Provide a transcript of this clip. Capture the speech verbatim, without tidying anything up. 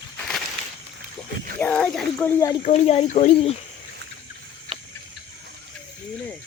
യാ, ചാടിക്കോളി ചാടിക്കോളി ചാടിക്കോളി. മീനേ.